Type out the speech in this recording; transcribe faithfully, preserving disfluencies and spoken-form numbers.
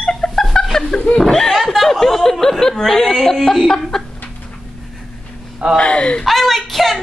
And the home of the brave. Um, I like kittens.